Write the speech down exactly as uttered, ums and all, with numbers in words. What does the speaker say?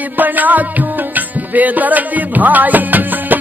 बना क्यों बेदर्दी भाई।